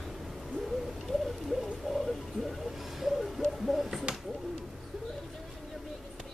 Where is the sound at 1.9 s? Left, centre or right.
Centre.